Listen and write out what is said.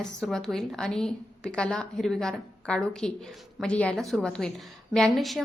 सुरुवात होईल आणि पिकाला हिरवीगार काळोखी म्हणजे यायला सुरुवात होईल. मॅग्नेशियम.